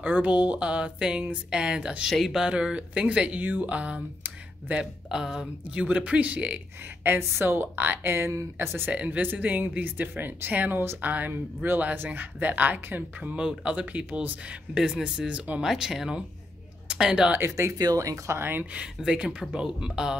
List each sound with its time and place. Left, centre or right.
0.0 s speech: right
2.0 s speech: centre
2.5 s speech: right
3.3 s speech: right
5.1 s speech: centre
5.9 s speech: right
7.2 s a woman's voice: right
8.9 s speech: right
13.4 s speech: centre
15.6 s speech: centre
16.8 s a sound: centre
17.5 s speech: right
18.4 s a woman's voice: right
19.5 s speech: centre